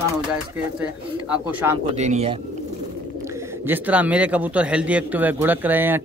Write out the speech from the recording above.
हो जाए, इसके से आपको शाम को देनी है। जिस तरह मेरे कबूतर हेल्दी एक्टिव है, गुड़क रहे हैं।